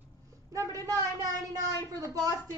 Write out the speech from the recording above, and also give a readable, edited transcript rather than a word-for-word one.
Number to 999 for the Boston.